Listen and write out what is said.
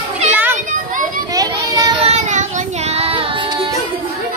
Sige lang. Naman ako niya.